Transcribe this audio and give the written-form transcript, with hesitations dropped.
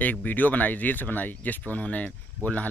एक वीडियो बनाई, रील्स बनाई, जिस पर उन्होंने बोलना।